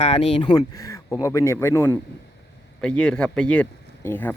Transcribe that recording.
นี่นู่น ผมเอาไปเหน็บไว้นู่น ไปยืดครับ ไปยืดนี่ครับ